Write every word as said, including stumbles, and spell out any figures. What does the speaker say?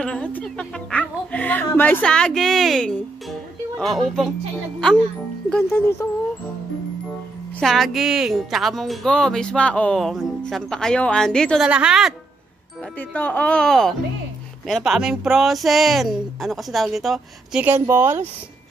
May saging. Oh, upong. Ang ganda nito. Oh. Saging, tsaka munggo, miswa, oh. Saan pa kayo? Andito na lahat. Pati to, oh. Meron pa kaming frozen. Ano kasi tawag dito? Chicken balls.